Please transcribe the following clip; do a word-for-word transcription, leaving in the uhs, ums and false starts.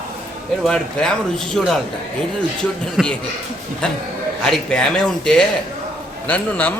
వాడి ప్రేమ రుచి చూడాలట. ఏంటి రుచి చూడడానికి? వాడికి ప్రేమే ఉంటే నన్ను నమ్మ.